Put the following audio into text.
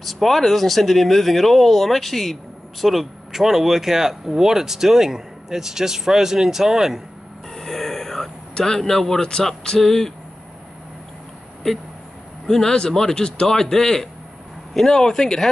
Spider doesn't seem to be moving at all. I'm actually sort of trying to work out what it's doing. It's just frozen in time. Yeah, I don't know what it's up to. Who knows, it might have just died there. You know, I think it has.